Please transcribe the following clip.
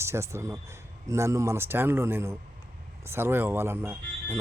చేస్తున్నాను. నన్ను మన స్టాండ్లో నేను సర్వైవ్ అవ్వాలన్నా నేను.